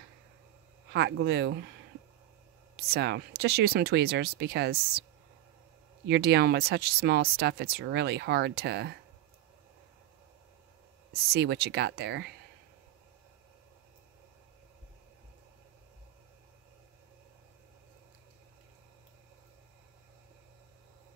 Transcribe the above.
hot glue. So just use some tweezers because you're dealing with such small stuff, it's really hard to see what you got there.